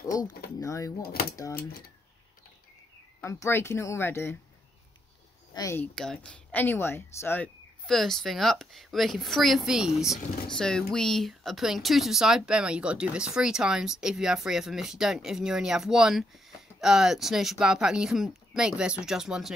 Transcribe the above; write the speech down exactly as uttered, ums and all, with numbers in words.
Oh no, what have I done? I'm breaking it already. There you go. Anyway, so first thing up, we're making three of these. So we are putting two to the side. Bear in mind, you've got to do this three times if you have three of them. If you don't, if you only have one uh, snowshoe battle pack, you can make this with just one snow.